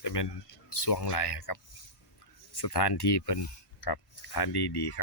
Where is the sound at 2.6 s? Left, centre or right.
Left.